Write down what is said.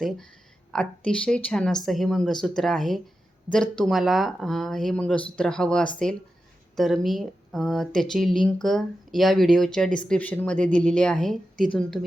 अतिशय छान असं हे मंगळसूत्र आहे. जर तुम्हाला हे मंगळसूत्र हवं असेल तर मी त्याची लिंक या व्हिडिओच्या डिस्क्रिप्शनमध्ये दिलेली आहे, तिथून तुम्ही.